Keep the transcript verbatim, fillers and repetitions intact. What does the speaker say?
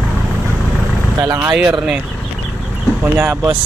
Talang air nih punya bos.